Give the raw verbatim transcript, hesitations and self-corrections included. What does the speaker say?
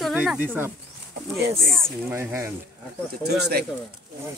Take this up Yes. in my hand. Two snake.